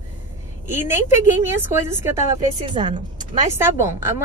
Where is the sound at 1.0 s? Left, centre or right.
Centre.